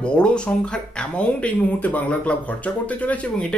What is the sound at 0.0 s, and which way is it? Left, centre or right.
Speech, centre.